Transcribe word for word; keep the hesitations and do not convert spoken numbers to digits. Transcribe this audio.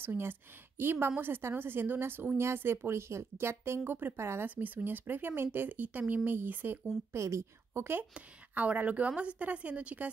Uñas y vamos a estarnos haciendo unas uñas de poligel. Ya tengo preparadas mis uñas previamente y también me hice un pedi, ¿ok? Ahora lo que vamos a estar haciendo, chicas,